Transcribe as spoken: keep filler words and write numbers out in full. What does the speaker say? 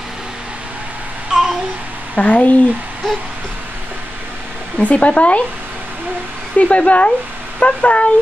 Bye. You say bye-bye? Say bye-bye. Bye-bye.